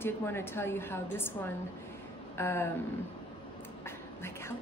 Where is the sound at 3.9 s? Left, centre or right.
Centre.